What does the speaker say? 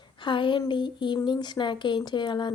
Hi అండి, evening snack ఏం చేయాలా?